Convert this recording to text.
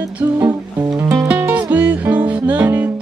Вспыхнув на.